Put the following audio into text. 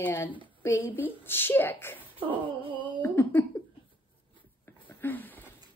And baby chick. Oh.